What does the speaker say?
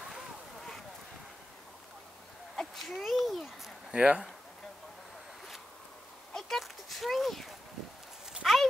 A tree. Yeah? I got the tree. I